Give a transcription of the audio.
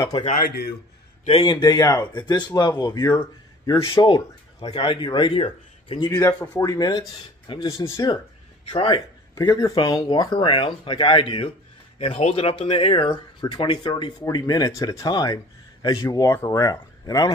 Up like I do, day in, day out, at this level of your shoulder, like I do right here. Can you do that for 40 minutes? I'm just sincere. Try it. Pick up your phone, walk around like I do, and hold it up in the air for 20, 30, 40 minutes at a time as you walk around. And I don't